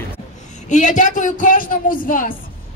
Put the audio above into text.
І я дякую кожному з вас.